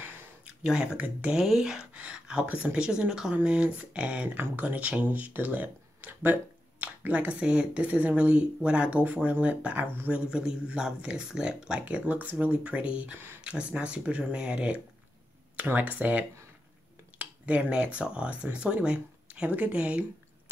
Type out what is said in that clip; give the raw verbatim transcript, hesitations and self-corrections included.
Y'all have a good day. I'll put some pictures in the comments, and I'm gonna change the lip. But like I said, this isn't really what I go for in lip, but I really, really love this lip. Like, it looks really pretty. It's not super dramatic. And like I said, their mattes are awesome. So anyway, have a good day.